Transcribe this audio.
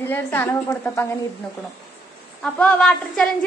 ഇതിലൊരു സാധനമൊക്കെ കൊടുത്തപ്പോ അങ്ങനെ ഇരുന്ന് നോക്കണം. അപ്പൊ വാട്ടർ ചലഞ്ച്.